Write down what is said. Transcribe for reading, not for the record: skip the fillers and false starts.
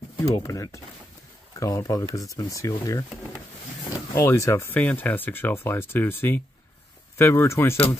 You open it. Call it probably because it's been sealed here. All these have fantastic shelf lives too. See? February 27th,